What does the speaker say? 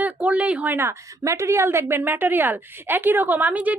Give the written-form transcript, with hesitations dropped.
করলেই হয় না, ম্যাটেরিয়াল দেখবেন, ম্যাটেরিয়াল একই রকম। আমি যে